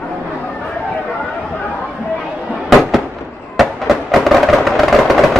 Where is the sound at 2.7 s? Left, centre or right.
Centre.